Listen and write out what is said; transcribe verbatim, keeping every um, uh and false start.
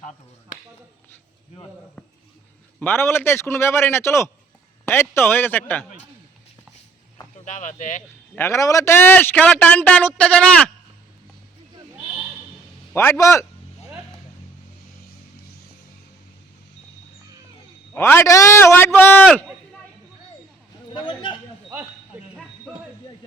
বারো বলে তেইশ, কোনো ব্যাপারই না। চলো, এই তো হয়ে গেছে একটা। এগারো বলে তেইশ, খেলা টান টান উত্তেজনা। White ball, white, white ball.